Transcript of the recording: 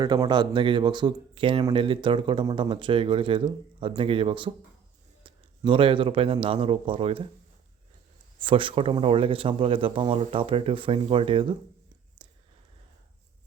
Tomato 15 KG box. KN ಮಂಡಿಯಲ್ಲಿ third ಕೋ tomato ಮಚ್ಚೆ ಗೋಳಿಕಾಯಿ ಇದು 15 KG box 150 ರೂಪಾಯಿಂದ 400 ರೂಪಾಯಿ ಹೋಗಿದೆ. ಫಸ್ಟ್ ಕೋ ಟೊಮೊಟೊ ಒಳ್ಳೆಗೆ ಶಾಂಪಲ್ಗೆ ದಪ್ಪ ಮಾಲು, top rate, fine quality ಇದು.